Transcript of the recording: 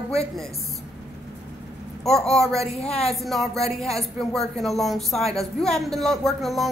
Witness, or already has and already has been working alongside us. If you haven't been working